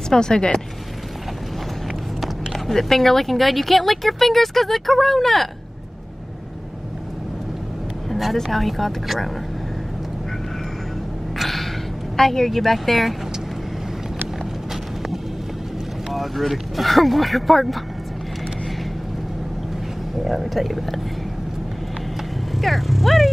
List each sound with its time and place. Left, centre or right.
0.1 s speech: left
2.2 s a sound: centre
2.7 s speech: centre
8.1 s a sound: centre
8.4 s speech: centre
11.3 s a sound: centre
12.2 s speech: centre
16.1 s speech: centre
20.2 s speech: centre
22.6 s speech: centre